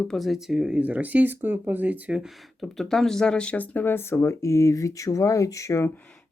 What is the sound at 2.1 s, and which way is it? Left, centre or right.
Speech, centre.